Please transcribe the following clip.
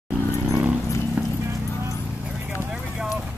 There we go, there we go.